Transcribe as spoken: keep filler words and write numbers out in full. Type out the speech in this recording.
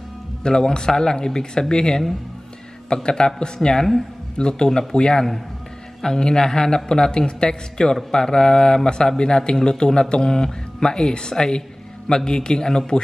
Dalawang salang, ibig sabihin, pagkatapos niyan, luto na po yan. Ang hinahanap po nating texture para masabi nating luto na tong mais ay magiging ano po.